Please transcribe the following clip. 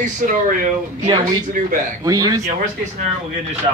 Scenario, yeah, we needs a new bag. We use, yeah, worst case scenario, we'll get a new shower.